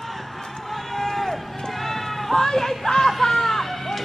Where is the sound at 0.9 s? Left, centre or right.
Centre.